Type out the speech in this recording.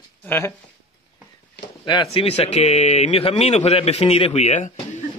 Eh? Ragazzi, mi sa che il mio cammino potrebbe finire qui, eh?